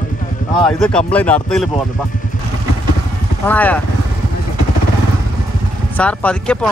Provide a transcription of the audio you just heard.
ആ ഇത് കംപ്ലൈന്റ് അടുത്തതിൽ പോവാന്ന്. ഓണായ സാർ, പതുക്കെ.